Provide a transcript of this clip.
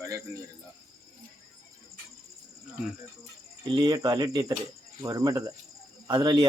ಇಲ್ಲಿ ಟಾಯ್ಲೆಟ್ ಐತ್ರಿ ಗೌರ್ಮೆಂಟ್ದ. ಅದರಲ್ಲಿ.